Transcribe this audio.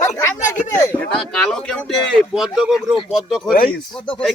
এটা কালো কেউটে, পদ্ম গোগরো, পদ্ম খরিস।